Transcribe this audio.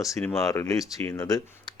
Cinema release ചെയ്യുന്നത്.